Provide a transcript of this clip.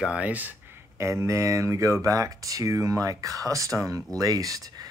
Guys. And then we go back to my custom laced